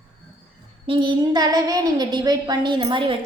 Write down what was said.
நீங்கள் இந்த அளவே நீங்கள் டிவைட் பண்ணி இந்த மாதிரி.